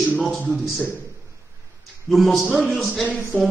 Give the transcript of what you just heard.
Should not do the same. You must not use any form.